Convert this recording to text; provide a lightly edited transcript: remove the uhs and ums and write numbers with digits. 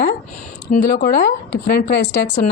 ఇందులో కూడా different price tags ఉన్నాయి.